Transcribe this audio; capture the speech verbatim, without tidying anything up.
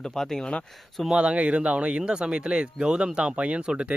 பார்த்தீங்கன்னா சும்மா தாங்க இருந்தாகணும். இந்த சமயத்தில் கௌதம் தான் பையன் சொல்லிட்டு.